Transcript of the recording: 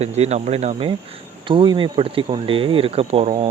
செஞ்சு நம்மளை நாமே தூய்மைப்படுத்தி கொண்டே இருக்க போகிறோம்.